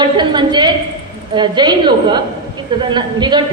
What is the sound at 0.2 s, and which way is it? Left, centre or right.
A woman's voice, centre.